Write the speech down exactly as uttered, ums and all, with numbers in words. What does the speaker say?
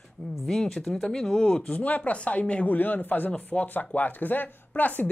vinte, trinta minutos. Não é para sair mergulhando, fazendo fotos aquáticas, é para se